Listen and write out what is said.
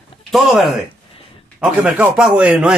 Todo verde. Aunque Mercado Pago no es.